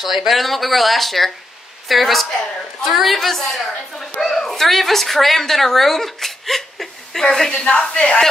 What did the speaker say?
Better than what we were last year. Three of us crammed in a room. Where we did not fit.